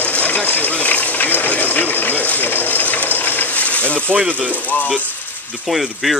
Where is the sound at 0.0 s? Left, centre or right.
Left.